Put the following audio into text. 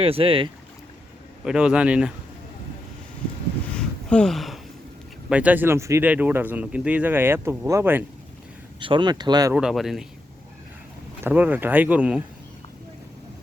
গেছে ওইটাও জানি না। ভাই চাইছিলাম ফ্রি রাইড ওঠার জন্য, কিন্তু এই জায়গায় এত ভোলা পাইনি, শর্মের ঠেলায় আর ওঠা পারিনি। তারপর একটা ট্রাই করবো।